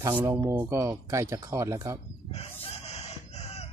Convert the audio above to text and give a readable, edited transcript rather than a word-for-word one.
ทางลองโมก็ใกล้จะคลอดแล้วครับ